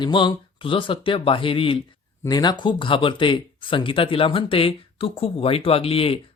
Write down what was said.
मग तुझं सत्य बाहेर येईल. नैना खूप घाबरते. संगीता तिला म्हणते, तू खूप वाईट वागलीये.